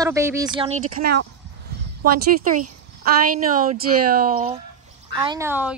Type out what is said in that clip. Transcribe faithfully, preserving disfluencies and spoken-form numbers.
Little babies, y'all need to come out. One, two, three. I know, Dill. I know.